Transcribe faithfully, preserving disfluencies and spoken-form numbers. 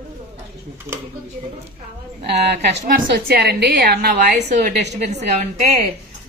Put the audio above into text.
Customers వచ్చారండి. ఏమన్నా voice disturbance గా ఉంటే.